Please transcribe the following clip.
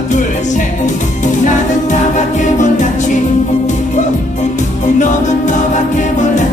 둘, 셋. 나는 나밖에 몰랐지. 너는 너밖에 몰랐지.